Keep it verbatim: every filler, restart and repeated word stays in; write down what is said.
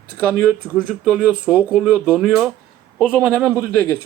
Tıkanıyor, tükürcük doluyor, soğuk oluyor, donuyor. O zaman hemen bu düdüğe geçiyor.